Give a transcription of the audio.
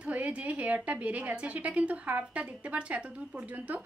হয়ে যে হেয়ারটা বেড়ে গেছে সেটা কিন্তু হাফটা দেখতে পাচ্ছ এত দূর পর্যন্ত।